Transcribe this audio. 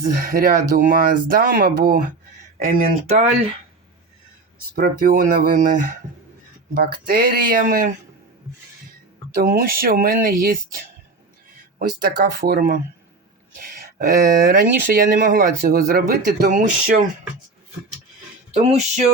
З ряду Маасдам або Ементаль з пропіоновими бактеріями, тому що в мене є ось така форма. Раніше я не могла цього зробити, тому що.